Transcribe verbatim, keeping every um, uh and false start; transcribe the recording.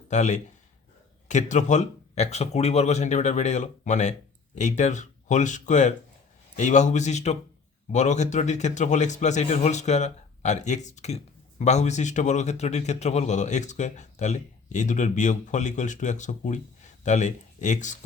তাহলে ক্ষেত্রফল একশো কুড়ি বর্গ সেন্টিমিটার বেড়ে গেল। মানে এইটার হোল স্কোয়ার, এই বাহু বিশিষ্ট বর্গক্ষেত্রটির ক্ষেত্রফল এক্স প্লাস এইটের হোল স্কোয়ার, আর এক্স বাহু বিশিষ্ট বর্গক্ষেত্রটির ক্ষেত্রফল কত? X square. তাহলে এই দুটোর বিয়োগফল ইকুয়ালস টু একশো কুড়ি। তাহলে এক্স।